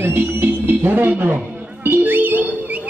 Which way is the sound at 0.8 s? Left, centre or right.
Right.